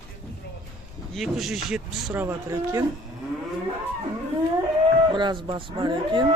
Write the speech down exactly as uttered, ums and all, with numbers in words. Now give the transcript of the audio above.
Екі жүз жетпіс сұрап жатыр екен. Біраз басы бар екен.